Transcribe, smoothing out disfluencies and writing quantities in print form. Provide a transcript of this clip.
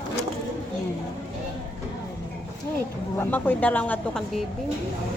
Ay, Wa man ko'y dala nga to kang bibing.